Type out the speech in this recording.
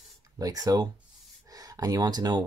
like so. And you want to know